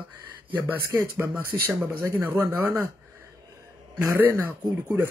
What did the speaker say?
ya basket, ba Maxi Shamba bazalaki na Rwanda wana na arena Coupe.